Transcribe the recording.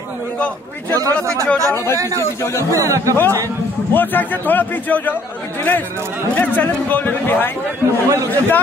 उनको पीछे थोड़ा पीछे हो जाओ भाई, पीछे पीछे हो जाओ, वो साइड से थोड़ा पीछे हो जाओ। Dinesh, just tell him go little behind.